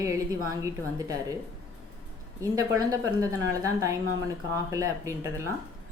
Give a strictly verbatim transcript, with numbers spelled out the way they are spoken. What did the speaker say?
எழுதி வாங்கிட்டு வந்துட்டார். இந்த குழந்தை பிறந்ததுனால தான் தாய்மாமனுக்கு ஆகலை அப்படின்றதெல்லாம்.